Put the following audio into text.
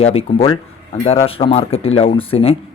പ്രഖ്യാപിക്കുമ്പോൾ അന്താരാഷ്ട്ര മാർക്കറ്റിൽ ഔൺസിന്